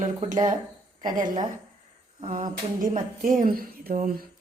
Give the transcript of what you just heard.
ಕುಡ್ಲ ಕಡೆ ಎಲ್ಲ ಪುಂಡಿ ಮತ್ತು ಇದು.